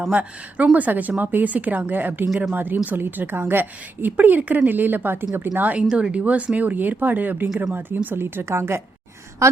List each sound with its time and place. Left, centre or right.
0.1 s a woman's voice: right